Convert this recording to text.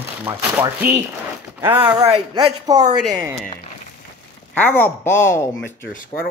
My Sparky. Alright, let's pour it in. Have a ball, Mr. Squirtle.